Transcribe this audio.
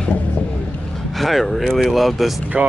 I really love this car.